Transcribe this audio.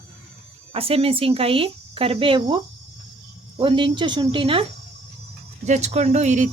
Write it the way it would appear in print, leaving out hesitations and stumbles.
ಹಸಿಮೆಣಸಿನ್ಕಾಯಿ, ಕರಿಬೇವು, 1 ಇಂಚು ಶುಂಠಿನ ಜಜ್ಕೊಂಡು ಈ ರೀತಿ.